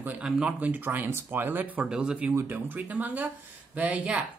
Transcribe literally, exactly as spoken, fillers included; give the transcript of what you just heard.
I'm not going to try and spoil it for those of you who don't read the manga. But yeah.